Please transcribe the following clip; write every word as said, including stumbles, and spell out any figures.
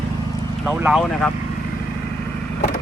เล้าๆนะครับ